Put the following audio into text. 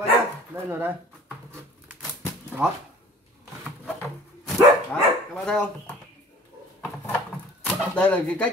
Lên rồi đây. Đó. Đấy, các bạn thấy không? Đây là cái cách.